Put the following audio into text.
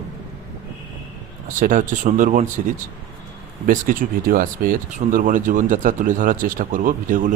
সেটা হচ্ছে সুন্দরবন সিরিজ। বেশ কিছু ভিডিও আসবে এর। সুন্দরবনের জীবনযাত্রা তুলে ধরার চেষ্টা করব। ভিডিওগুলো।